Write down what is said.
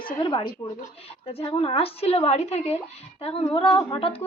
বাড়ি পড়বে। তা যখন আসছিল বাড়ি থেকে, তখন ওরা হঠাৎ করে।